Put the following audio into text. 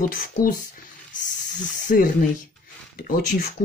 Вот вкус сырный. Очень вкусный.